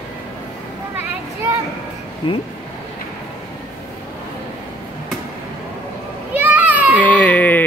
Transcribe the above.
I jumped. Hmm? Yay!